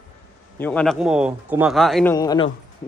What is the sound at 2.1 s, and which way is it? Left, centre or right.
Speech, centre.